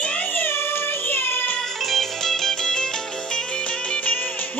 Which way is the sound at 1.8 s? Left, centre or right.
Centre.